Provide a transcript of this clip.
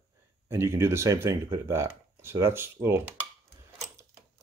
And you can do the same thing to put it back. So that's a little